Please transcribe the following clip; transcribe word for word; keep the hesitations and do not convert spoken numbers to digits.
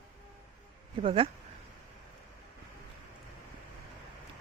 हे बघा.